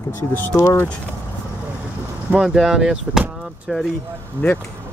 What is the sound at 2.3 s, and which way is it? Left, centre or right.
Speech, centre.